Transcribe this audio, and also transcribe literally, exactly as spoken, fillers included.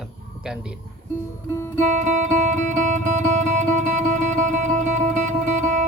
การดีด